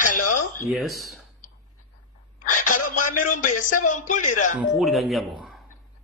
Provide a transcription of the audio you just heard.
Hello? Yes. Hello, Mwami Lumbuye, sebo mpulira. Nkuwulira nnyabo.